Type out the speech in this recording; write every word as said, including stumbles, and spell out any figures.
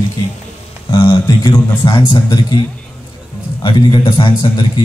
దగ్గర ఉన్న ఫ్యాన్స్ అందరికీ, అవనిగడ్డ ఫ్యాన్స్ అందరికీ.